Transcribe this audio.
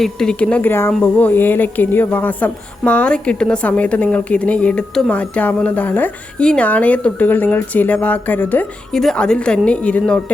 ഇട്ടിരിക്കുന്ന ഗ്രാമ്പുവോ ഏലക്കന്റെയോ വാസം മാറിക്കിട്ടുന്ന സമയത്ത് നിങ്ങൾക്ക് ഇതിനെ എടുത്തു മാറ്റാവുന്നതാണ്. ഈ നാണയത്തുട്ടുകൾ നിങ്ങൾ ചിലവാക്കരുത്, ഇത് അതിൽ തന്നെ ഇരുന്നോട്ടെ.